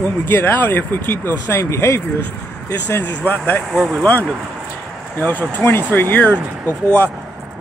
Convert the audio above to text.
When we get out, if we keep those same behaviors, it sends us right back where we learned them. You know, so 23 years before I